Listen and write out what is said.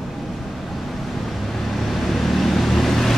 (no speech)